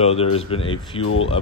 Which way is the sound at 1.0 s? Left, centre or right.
Left.